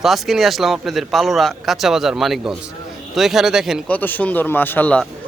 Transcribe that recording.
তো আজকে নিয়ে আসলাম আপনাদের পালোরা কাঁচা বাজার মানিকগঞ্জ। তো এখানে দেখেন কত সুন্দর মাশাআল্লাহ।